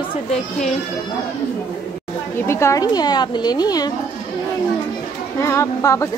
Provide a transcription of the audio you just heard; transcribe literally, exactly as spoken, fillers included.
से देखें, ये भी गाड़ी है, आपने लेनी है? हैं आप बाबा के।